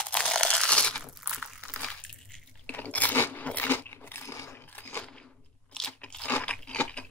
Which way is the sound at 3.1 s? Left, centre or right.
Left.